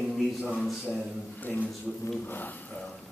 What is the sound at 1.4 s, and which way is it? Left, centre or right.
Speech, left.